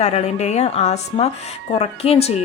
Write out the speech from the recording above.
കരളിൻ്റെയും asthma കുറയ്ക്കുകയും ചെയ്യും.